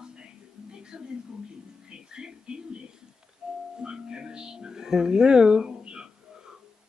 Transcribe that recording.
Hello.